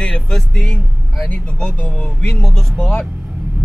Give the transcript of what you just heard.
The first thing, I need to go to Win Motorsport.